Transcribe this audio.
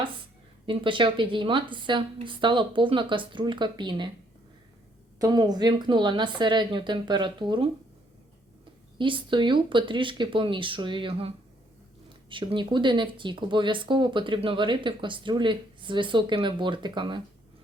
Він почав підійматися, стала повна каструлька піни. Тому ввімкнула на середню температуру і стою, потрішки помішую його, щоб нікуди не втік. Обов'язково потрібно варити в кастрюлі з високими бортиками.